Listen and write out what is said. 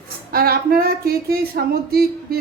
আর আপনারা কে কে সামুদ্রিক।